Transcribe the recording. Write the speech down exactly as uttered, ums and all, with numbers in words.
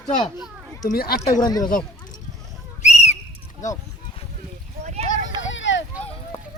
আচ্ছা, তুমি আটটা ঘুরান দিবা, যাও যাও।